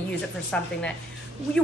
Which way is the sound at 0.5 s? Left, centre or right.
Centre.